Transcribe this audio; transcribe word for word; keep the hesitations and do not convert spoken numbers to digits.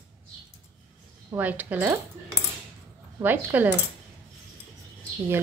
White color, white color, yellow.